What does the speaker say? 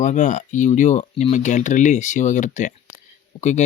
ಆವಾಗ ಈ ವಿಡಿಯೋ ನಿಮ್ಮ ಗ್ಯಾಲರಿಯಲ್ಲಿ ಸೇವ್ ಆಗಿರುತ್ತೆ. ಓಕೆ.